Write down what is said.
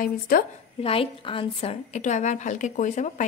Is the right answer. এইটো এবাৰ ভালকৈ কৰি চাব।